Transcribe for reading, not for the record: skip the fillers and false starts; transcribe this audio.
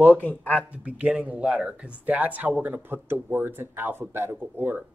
Looking at the beginning letter, because that's how we're going to put the words in alphabetical order.